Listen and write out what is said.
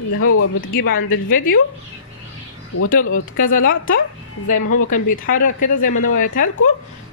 اللي هو بتجيب عند الفيديو وتلقط كذا لقطة زي ما هو كان بيتحرك كده، زي ما أنا وريتها لكم.